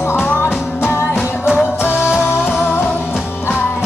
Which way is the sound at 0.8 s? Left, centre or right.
Left.